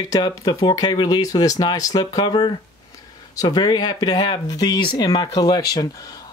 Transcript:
Picked up the 4K release with this nice slipcover. So very happy to have these in my collection.